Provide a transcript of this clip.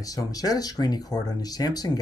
So I'm going to show you how to screen record on your Samsung.